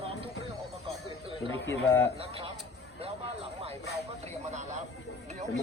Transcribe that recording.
ก็เลยคิดว่า